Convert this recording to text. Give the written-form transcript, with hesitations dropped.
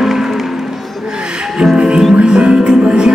Любви моей ты боялся.